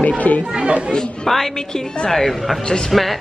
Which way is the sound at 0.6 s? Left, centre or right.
Right.